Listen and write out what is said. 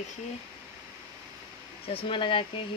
देखिए चश्मा लगा के ही।